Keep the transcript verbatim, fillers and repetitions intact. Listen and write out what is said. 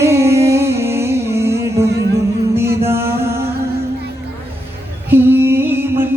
ഈ.